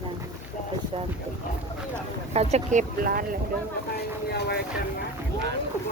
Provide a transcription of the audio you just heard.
เขาจะเก็บร้านแล้วเด้อ